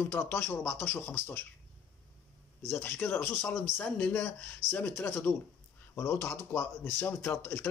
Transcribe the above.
يوم 13 و14 و15 بالذات. عشان كده الرسول صلى الله عليه وسلم سن لنا صيام الثلاثة دول، وأنا قلت لحضراتكم ان صيام الثلاث.